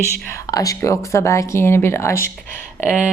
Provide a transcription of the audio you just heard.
Aşk yoksa belki yeni bir aşk.